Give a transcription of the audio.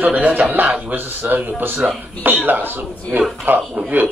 说人家讲腊以为是12月，不是啊，帝腊是5月，哈，5月。